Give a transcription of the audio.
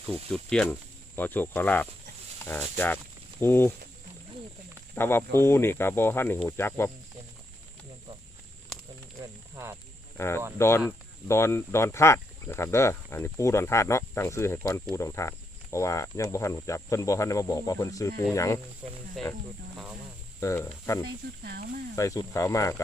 ธูปจุดเทียนขอโชคขอลาภ จากปู แต่ว่าปูนี่ก็บ่ทันได้ฮู้จักว่า เป็นเรื่องก็ เป็นเอิ่นธาตุ ดอนธาตุนะครับเด้ออันนี้ปูดอนธาตุเนาะตั้งชื่อให้ก่อนปูดอนธาตุเพราะว่ายังบ่ทันฮู้จักเพิ่นบ่ทันได้มาบอกว่าเพิ่นชื่อปูหยัง เป็นใส่ชุดขาวมาก เออขั้น ใส่สุดขาวมาก ใส่สุดขาวมาก